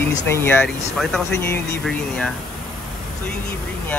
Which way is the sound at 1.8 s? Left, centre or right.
Centre.